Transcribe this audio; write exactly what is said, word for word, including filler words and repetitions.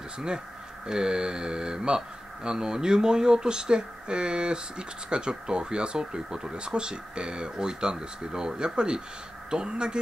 ですね。えー、まああの入門用として、えー、いくつかちょっと増やそうということで少し、えー、置いたんですけど、やっぱりどんだけ。